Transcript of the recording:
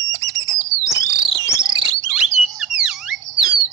(no speech)